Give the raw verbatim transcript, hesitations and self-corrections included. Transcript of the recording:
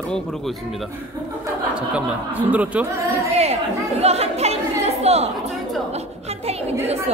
부르고 있습니다. 잠깐만, 손 들었죠? 늦게 이거 한 타임 늦었어. 한 타임이 늦었어.